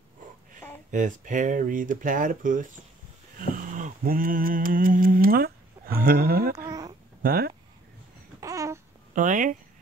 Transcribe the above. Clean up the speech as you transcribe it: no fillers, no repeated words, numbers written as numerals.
It's Perry the Platypus. Huh?